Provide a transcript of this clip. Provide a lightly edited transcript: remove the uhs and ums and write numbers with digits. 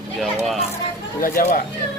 Jawa. Gula Jawa.